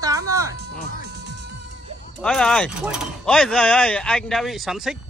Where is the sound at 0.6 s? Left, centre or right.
Right.